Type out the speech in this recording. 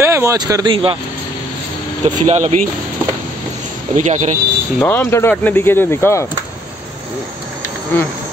मौज कर दी, वाह। तो फिलहाल अभी क्या करें, नाम थोड़ा अटने दिखे जो दिखा।